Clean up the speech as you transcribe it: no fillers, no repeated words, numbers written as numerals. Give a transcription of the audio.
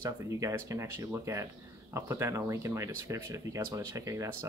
Stuff that you guys can actually look at. I'll put that in a link in my description if you guys want to check any of that stuff.